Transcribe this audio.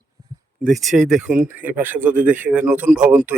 দেখছি, এই দেখুন এপাশে যদি দেখি যে নতুন ভবন।